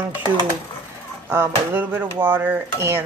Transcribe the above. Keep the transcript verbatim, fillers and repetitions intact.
Cube, um, a little bit of water, and